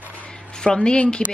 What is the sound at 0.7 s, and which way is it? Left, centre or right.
Speech, left.